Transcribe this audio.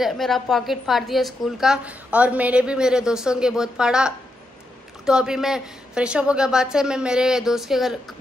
मेरा पॉकेट फाड़ दिया स्कूल का और मैंने भी मेरे दोस्तों के बहुत फाड़ा। तो अभी मैं फ्रेश अप हो गया बाद से मैं मेरे दोस्त के घर।